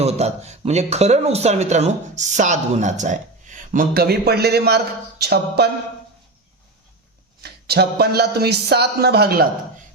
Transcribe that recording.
होतात. म्हणजे खरं नुकसान मित्रांनो 7 गुणाचं आहे. मग कमी पडलेले मार्क 56, 56ला तुम्ही 7 न भागलात.